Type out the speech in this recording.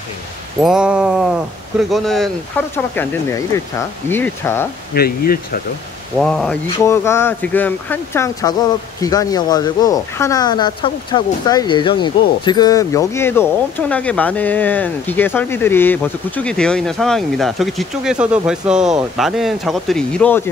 와, 그리고 이거는 하루차밖에 안 됐네요. 1일차, 2일차. 네, 2일차죠. 와, 이거가 지금 한창 작업 기간이어가지고 하나하나 차곡차곡 쌓일 예정이고, 지금 여기에도 엄청나게 많은 기계 설비들이 벌써 구축이 되어 있는 상황입니다. 저기 뒤쪽에서도 벌써 많은 작업들이 이루어진